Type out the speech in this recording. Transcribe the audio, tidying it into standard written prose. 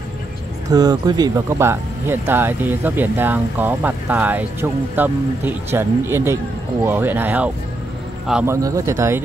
Thưa quý vị và các bạn, hiện tại thì Gió Biển đang có mặt tại trung tâm thị trấn Yên Định của huyện Hải Hậu. Mọi người có thể thấy.